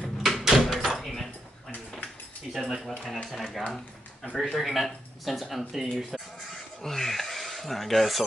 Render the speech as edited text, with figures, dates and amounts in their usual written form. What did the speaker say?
Like what he meant when he said like what kind of sinigang. I'm pretty sure he meant since Auntie used to. Alright guys, so.